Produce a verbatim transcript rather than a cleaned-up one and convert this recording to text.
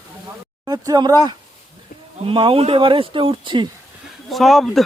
হচ্ছে আমরা মাউন্ট এভারেস্টে উঠছি সব।